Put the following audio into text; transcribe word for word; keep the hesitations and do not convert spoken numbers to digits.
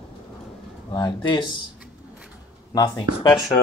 Like this, nothing special.